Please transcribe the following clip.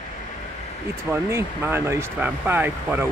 Itt van ni Málna István Pike, Para.